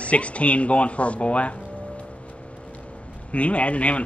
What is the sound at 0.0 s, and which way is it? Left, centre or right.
Speech, left.